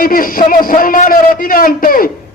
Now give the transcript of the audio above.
বিশ্ব মুসলমানের অধীনে আনতে।